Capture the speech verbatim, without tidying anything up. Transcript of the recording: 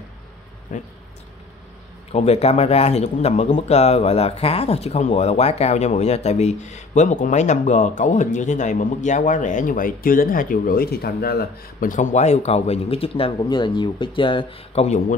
Đấy. Còn về camera thì nó cũng nằm ở cái mức uh, gọi là khá thôi chứ không gọi là quá cao nha mọi người nha. Tại vì với một con máy năm G cấu hình như thế này mà mức giá quá rẻ như vậy, chưa đến hai triệu rưỡi thì thành ra là mình không quá yêu cầu về những cái chức năng cũng như là nhiều cái công dụng của.